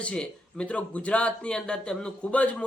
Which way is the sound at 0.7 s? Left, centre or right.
Left.